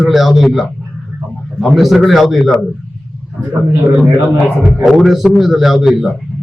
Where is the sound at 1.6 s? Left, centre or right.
Centre.